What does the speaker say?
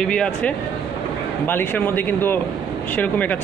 Baby আছে, বালিশের মধ্যে কিন্তু সেরকম একটা।